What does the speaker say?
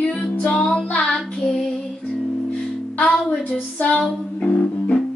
You don't like it, I will do so.